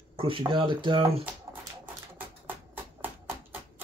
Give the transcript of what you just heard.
Crush your garlic down.